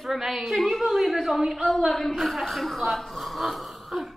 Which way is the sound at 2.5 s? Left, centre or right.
Centre.